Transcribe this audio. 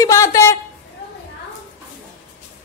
बात है।